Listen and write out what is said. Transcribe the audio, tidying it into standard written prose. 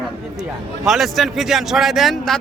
Holstein Friesian. সরাই দেন। দাঁত।